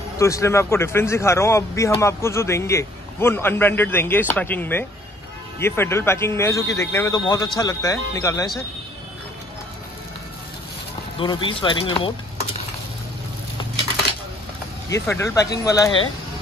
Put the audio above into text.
तो इसलिए मैं आपको डिफरेंस दिखा रहा हूँ। अब भी हम आपको जो देंगे वो अनब्रांडेड देंगे इस पैकिंग में। ये फेडरल पैकिंग में है, जो कि देखने में तो बहुत अच्छा लगता है। निकालना है इसे, दोनों piece, wiring remote. ये फेडरल पैकिंग वाला है।